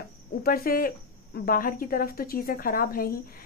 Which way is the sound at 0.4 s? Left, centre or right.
Left.